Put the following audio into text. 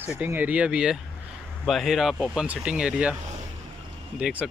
Sitting area भी है बाहर, आप open sitting area देख सकते।